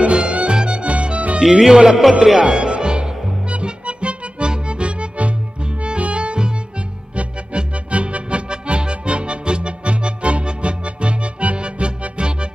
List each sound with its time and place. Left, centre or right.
0.0 s music: right
1.4 s speech: centre
2.4 s music: right